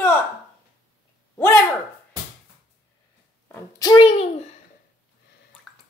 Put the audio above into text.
Not. Whatever. I'm dreaming.